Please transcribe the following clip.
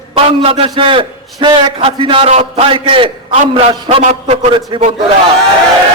বাংলাদেশে শেখ হাসিনার অধ্যায়কে আমরা সমাপ্ত করেছি বন্ধুরা।